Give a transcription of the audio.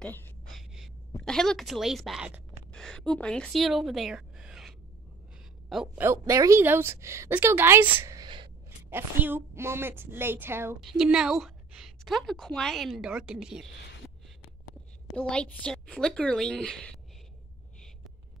Okay. Oh, hey, look, it's a lace bag. Oop, I can see it over there. Oh, there he goes. Let's go, guys. A few moments later. You know, it's kind of quiet and dark in here. The lights are flickering.